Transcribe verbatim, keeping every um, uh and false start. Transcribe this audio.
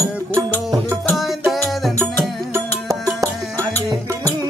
கூண்டோடு சாய்ந்ததென்ன?